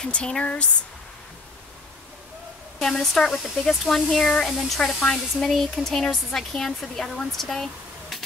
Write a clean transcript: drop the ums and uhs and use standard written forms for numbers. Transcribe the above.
Containers. Okay, I'm going to start with the biggest one here and then try to find as many containers as I can for the other ones today.